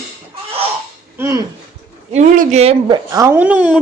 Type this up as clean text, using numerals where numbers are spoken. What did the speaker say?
ಇವಳಿಗೆ ಅವನು.